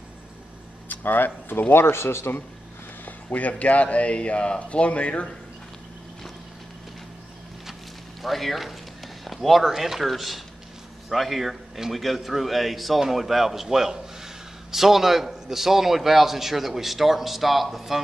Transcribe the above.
All right, for the water system, we have got a flow meter right here. Water enters right here, and we go through a solenoid valve as well. The solenoid valves ensure that we start and stop the foam.